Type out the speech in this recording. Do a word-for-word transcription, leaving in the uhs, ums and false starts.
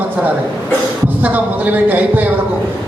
సంవత్సరాలే. పుస్తకం మొదలుపెట్టి అయిపోయే వరకు.